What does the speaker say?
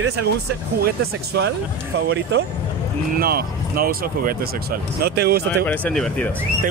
¿Tienes algún juguete sexual favorito? No, no uso juguetes sexuales. ¿No te gusta? No me parecen divertidos.